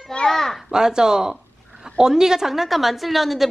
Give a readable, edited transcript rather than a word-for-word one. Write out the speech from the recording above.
맞아. 언니가 장난감 만지려는데.